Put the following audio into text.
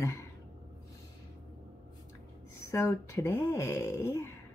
So today,